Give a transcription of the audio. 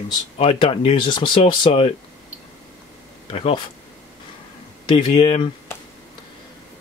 I don't use this myself, so back off. DVM.